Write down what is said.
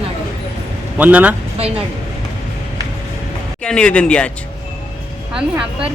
वंदना. बैनाडे. क्या निवेदन दिया आज? हम यहाँ पर।